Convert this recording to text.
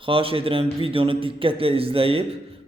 Xahiş edirəm videonu diqqətlə izləyib.